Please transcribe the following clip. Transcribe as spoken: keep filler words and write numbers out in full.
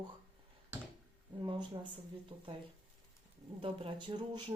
Można sobie tutaj dobrać różne.